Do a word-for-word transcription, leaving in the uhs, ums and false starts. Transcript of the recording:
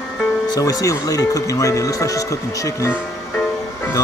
So we see a lady cooking right there. Looks like she's cooking chicken.